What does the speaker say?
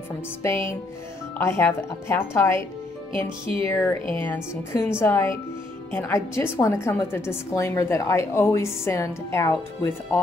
From Spain. I have apatite in here and some kunzite. And I just want to come with a disclaimer that I always send out with